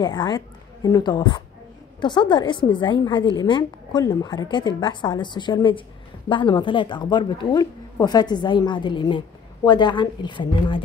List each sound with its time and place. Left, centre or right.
0.0 s a woman's voice: centre